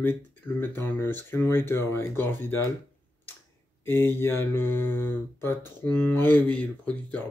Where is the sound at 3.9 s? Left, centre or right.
Centre.